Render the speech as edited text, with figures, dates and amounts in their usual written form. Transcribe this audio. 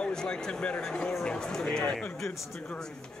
Always liked him better than Goro. Yeah. Against the grain.